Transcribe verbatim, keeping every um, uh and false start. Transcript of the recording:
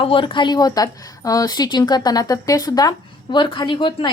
वर खाली होतात स्टिचिंग करताना, तर ते सुद्धा वर खाली होत नाही.